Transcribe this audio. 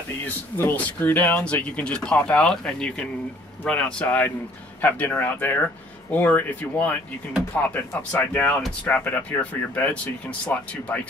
These little screw downs that you can just pop out and you can run outside and have dinner out there. Or if you want, you can pop it upside down and strap it up here for your bed so you can slot two bikes.